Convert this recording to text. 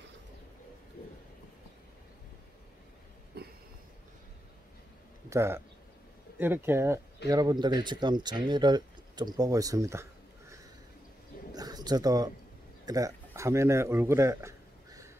자, 이렇게 여러분들이 지금 장미를 좀 보고 있습니다. 저도 이래 화면에 얼굴에.